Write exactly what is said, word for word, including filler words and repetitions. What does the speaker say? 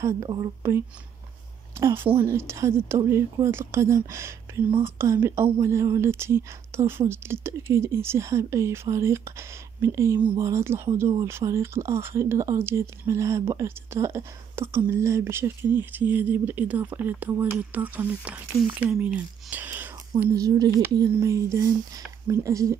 الأوروبي عفوا الاتحاد الدولي لكرة القدم في المقام الأول، والتي ترفض للتأكيد انسحاب أي فريق من أي مباراة الحضور الفريق الآخر إلى أرضية الملعب وارتداء طاقم اللاعب بشكل اعتيادي، بالإضافة إلى تواجد طاقم التحكيم كاملا ونزوله إلى الميدان من أجل.